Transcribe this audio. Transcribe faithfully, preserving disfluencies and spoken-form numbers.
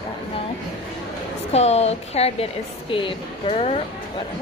Right now. It's called Caribbean Escape. Girl, what?